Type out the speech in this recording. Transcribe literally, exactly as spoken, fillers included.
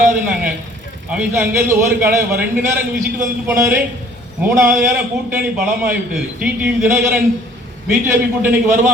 வராதுன்னாங்க. அமித்ஷா அங்கிருந்து ஒரு கடை ரெண்டு நேரம் இங்க விசிட் வந்துட்டு போனாரு. மூணாவது நேரம் கூட்டணி பலமாகிவிட்டது. டிடிவி தினகரன் பிஜேபி கூட்டணிக்கு வருவான்.